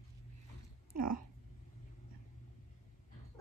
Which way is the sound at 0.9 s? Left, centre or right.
Right.